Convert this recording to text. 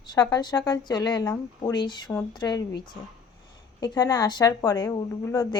সকাল সকাল চলে এলাম পুরীর সমুদ্রের বিচে। এখানে আসার পরে উটগুলো।